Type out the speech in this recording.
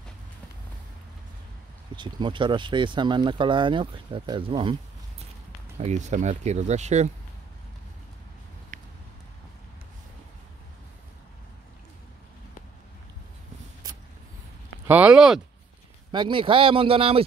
Kicsit mocsaras részen mennek a lányok, tehát ez van. Megint szemet kér az eső. Hallod? Meg még ha elmondanám, hogy